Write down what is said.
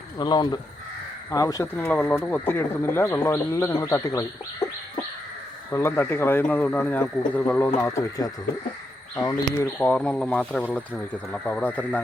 വെള്ളമുണ്ട്, ആവശ്യത്തിനുള്ള വെള്ളമുണ്ട്. ഒത്തിരി എടുക്കുന്നില്ല. വെള്ളമെല്ലാം നിങ്ങൾ തട്ടിക്കളയും. വെള്ളം തട്ടിക്കളയുന്നത് കൊണ്ടാണ് ഞാൻ കൂടുതൽ വെള്ളമൊന്നും അകത്ത് വയ്ക്കാത്തത്. അതുകൊണ്ട് ഈ ഒരു കോർണറിൽ മാത്രമേ വെള്ളത്തിന് വയ്ക്കത്തുള്ളൂ. അപ്പോൾ അവിടെ അത്രയും.